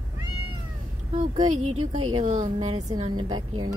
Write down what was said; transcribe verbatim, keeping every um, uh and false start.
Oh, good. You do got your little medicine on the back of your